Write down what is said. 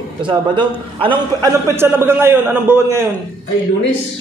Sa Sabado. Anong petsa na baga ngayon? Anong buwan ngayon? Ay, Lunes.